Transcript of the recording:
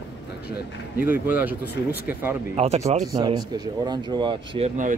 Takže niekto by povedal, že to sú ruské farby. Ale tá kvalitná je. Že oranžová, čierna.